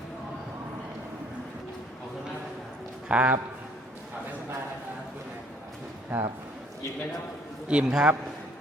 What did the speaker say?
ขอบคุณมากนะครับ ครับ ขอบคุณมากนะครับคุณ ครับ อิ่มไหมครับ อิ่มครับ